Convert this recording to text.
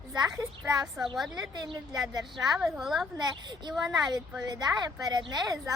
Захист прав свобод людини для держави головне, і вона відповідає перед нею за.